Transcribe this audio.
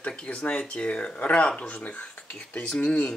Таких, знаете, радужных каких-то изменений.